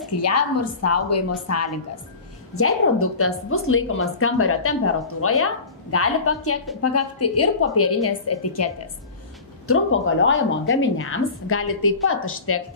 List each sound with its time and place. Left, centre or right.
0.2 s a woman's voice: left
9.7 s a woman's voice: left